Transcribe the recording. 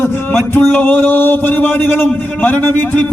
മറ്റുള്ള ഓരോ പരിപാടികളും മരണ വീട്ടിൽ.